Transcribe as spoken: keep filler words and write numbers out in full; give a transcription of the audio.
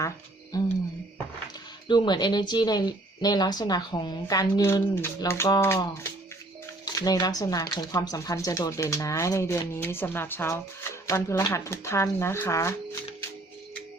อืม ดูเหมือน energy ในในลักษณะของการเงิน แล้วก็ ในลักษณะของความสัมพันธ์จะโดดเด่นนะในเดือนนี้สำหรับชาววันพฤหัสทุกท่านนะคะ